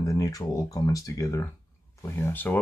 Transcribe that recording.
The neutral all comments together for here. So what